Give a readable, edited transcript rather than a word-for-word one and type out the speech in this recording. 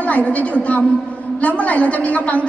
ไหร่เราจะหยุดทำแล้วเมื่อไหร่เราจะมีกำลัง